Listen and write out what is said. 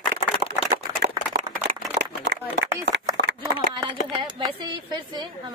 और इस जो हमारा जो है वैसे ही फिर से हम।